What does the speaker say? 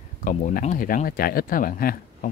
Còn mùa nắng thì rắn nó chạy ít đó bạn ha. Không.